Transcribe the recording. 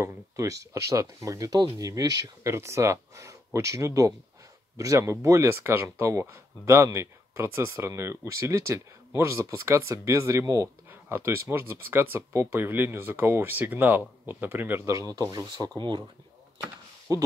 То есть от штатных магнитол, не имеющих RCA. Очень удобно. Друзья, мы более скажем того, данный процессорный усилитель может запускаться без ремоут, а то есть может запускаться по появлению звукового сигнала, вот, например, даже на том же высоком уровне.